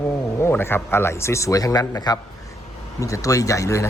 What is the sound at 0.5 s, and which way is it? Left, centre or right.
A woman's voice, left.